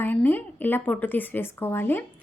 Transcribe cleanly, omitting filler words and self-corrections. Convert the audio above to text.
ఇలా పొట్టు తీసి వేసుకోవాలి.